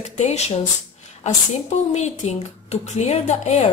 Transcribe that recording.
Expectations, a simple meeting to clear the air.